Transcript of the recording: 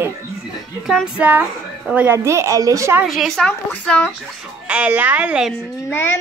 Comme ça. Regardez, elle est chargée 100%. Elle a les mêmes.